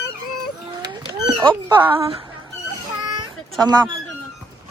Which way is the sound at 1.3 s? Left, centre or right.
Centre.